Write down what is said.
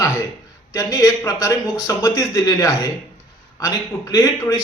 आहे, त्यांनी एक प्रकारे मूक संमतीच दिलेली आहे आणि कुठलीही टोळी.